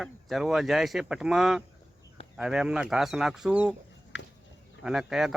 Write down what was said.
ચરવા જાય છે પટમાં. હવે એમના ઘાસ નાખશું અને કયા.